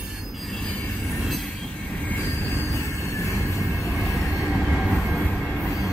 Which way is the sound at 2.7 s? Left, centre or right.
Left.